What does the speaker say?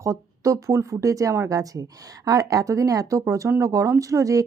কত ফুল ফুটেছে আমার গাছে। আর এতদিন এত প্রচণ্ড গরম ছিল যে।